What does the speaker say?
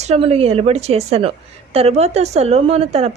సంవత్సరములు ఏలుబడి చేసెను. తరువాత సొలొమోను తన